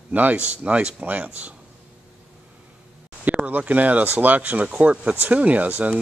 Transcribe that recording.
Nice, nice plants. Here we're looking at a selection of quart petunias, and